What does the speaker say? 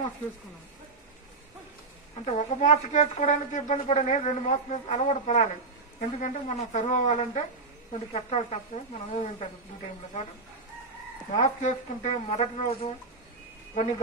Mask వేసుకున్నాం అంటే ఒక మాస్క్ వేసుకోవడానికి ఇబ్బంది పడే నేను రెండు మాస్క్ అలవాటు పడాలి. ఎందుకంటే మనం సర్వ్ అవ్వాలంటే కొన్ని కష్టాలు తక్కువ మనం అనుభవించాలి ఈ టైంలో. కాబట్టి మాస్క్ వేసుకుంటే మొదటి రోజు కొన్ని.